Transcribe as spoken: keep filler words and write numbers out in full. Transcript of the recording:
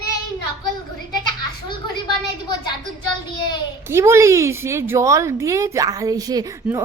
এই নকল ঘড়িটাকে আসল ঘড়ি বানিয়ে দিব জাদুর জল দিয়ে। কি বলিস? এ জল দিয়ে আর এসে।